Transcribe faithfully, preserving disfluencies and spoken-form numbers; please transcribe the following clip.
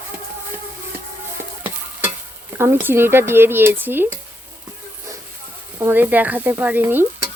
আমি চিনিটা দিয়ে দিয়েছি, তোমাদের দেখাতে পারিনি।